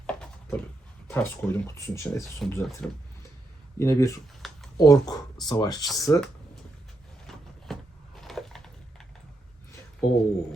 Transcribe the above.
Tabii ters koydum kutusunun içine. Neyse, sonra düzeltirim. Yine bir ork savaşçısı. Oo.